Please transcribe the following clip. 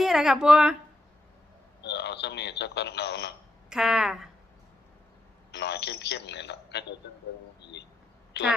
ละค่ะปู่ เออ เอาส่ำนี้ซะก่อน เอาเนาะ ค่ะ หน่อยเข้มๆ เนี่ยเนาะ ก็จะจั่งเบิ่งอีก ส่วน